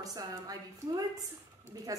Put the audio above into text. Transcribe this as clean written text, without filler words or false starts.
Some IV fluids because